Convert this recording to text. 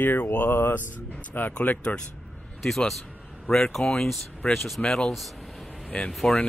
Here was collectors. This was rare coins, precious metals, and foreign.